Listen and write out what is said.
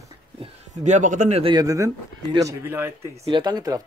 Diyarbakır'da nerede yer dedin? Yenişehir vilayetteyiz. Vilayet hangi tarafta?